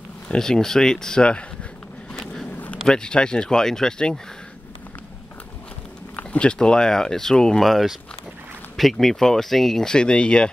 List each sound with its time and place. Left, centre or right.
0.4 s speech: centre
2.5 s a sound: left
2.9 s speech: centre
6.4 s speech: centre
7.6 s speech: centre
9.8 s speech: left